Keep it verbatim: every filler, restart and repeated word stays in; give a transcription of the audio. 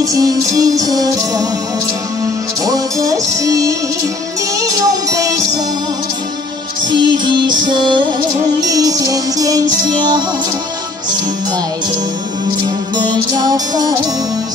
静静车站，我的心里涌悲伤，汽笛声已渐渐响，心爱的人要分。